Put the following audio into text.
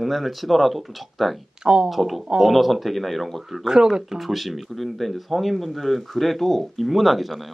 장난을 치더라도 좀 적당히. 저도 언어 선택이나 이런 것들도 그러겠다. 좀 조심히. 그런데 이제 성인분들은 그래도 인문학이잖아요.